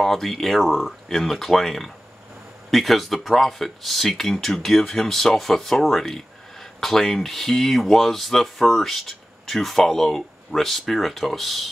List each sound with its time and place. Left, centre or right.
0.0 s speech: centre